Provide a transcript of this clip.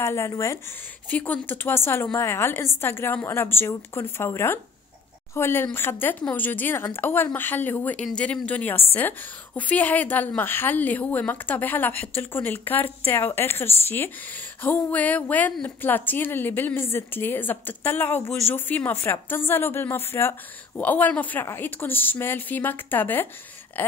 على العنوان، فيكن تتواصلوا معي على الانستغرام وأنا بجاوبكن فورا. هول المخدات موجودين عند أول محل اللي هو Indirim Dünyası، وفي هيدا المحل اللي هو مكتبة، هلا بحط لكم ال cart تاعه آخر شي. هو وين بلاتين اللي بالمزتلي، إذا بتطلعوا بوجه في مفرق، بتنزلوا بالمفرق وأول مفرق على ايدكم الشمال في مكتبة.